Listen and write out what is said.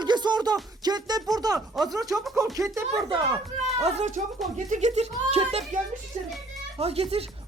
Gölgesi orada. Catnap burada. Azra çabuk ol. Catnap burada. Azra çabuk ol. Getir getir. Catnap gelmiş içeri. Ha getir.